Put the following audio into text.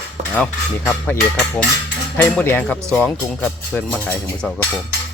เอานี่ครับพระเอกครับผมไข่มดแดงครับ2ถุงครับเพิ่นมาขายให้มื้อเช้าครับผม